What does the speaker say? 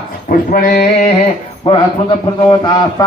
పుష్పణే Brihaspati ప్రదోతాస్తా.